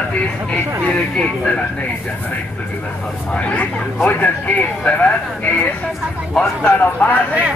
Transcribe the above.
És egy két szemet, ne így, mert egy szögű lesz a smiley. Hogy két szemet, és aztán a másik.